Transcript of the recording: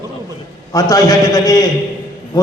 आता ह्या ठिकाणी.